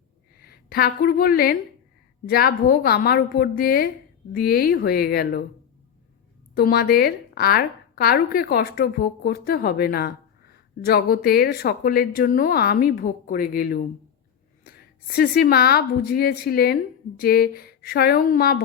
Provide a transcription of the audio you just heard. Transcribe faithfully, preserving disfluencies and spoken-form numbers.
ঠাকুর বললেন, যা ভোগ আমার উপর দিয়ে দিয়েই হয়ে গেল, তোমাদের আর কারুকে কষ্ট ভোগ করতে হবে না, জগতের সকলের জন্য আমি ভোগ করে গেলুম। শ্রী শ্রী মা বুঝিয়েছিলেন যে স্বয়ং মা।